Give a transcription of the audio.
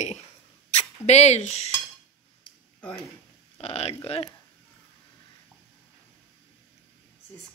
Beijo. Olha. Agora.